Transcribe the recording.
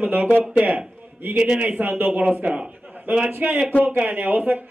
残っていけてないサウンドを殺すから、まあ、間違いなく今回はね、大阪。